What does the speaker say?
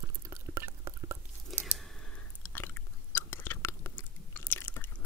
Ne parlez pas, je ne parle pas. Alors, son visage.